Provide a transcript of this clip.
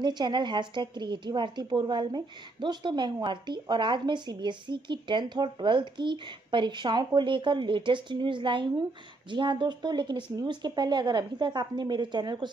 अपने चैनल #क्रिएटिवआरतीपोरवाल में। दोस्तों मैं हूं आरती और आज मैं सीबीएसई की 10th और 12th की परीक्षाओं को लेकर लेटेस्ट न्यूज़ लाई हूं। जी हां दोस्तों, लेकिन इस न्यूज़ के पहले अगर अभी तक आपने मेरे चैनल को